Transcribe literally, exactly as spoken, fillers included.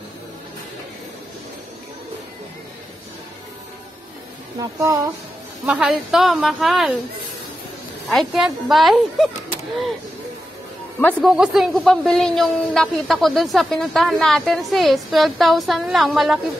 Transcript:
Nako, mahal to, mahal. I can't buy. Mas gugustuhin ko pang bilhin yung nakita ko dun sa pinuntahan natin, sis. twelve thousand lang, malaki.